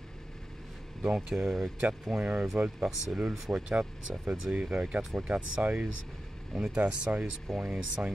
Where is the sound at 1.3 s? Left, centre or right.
Right.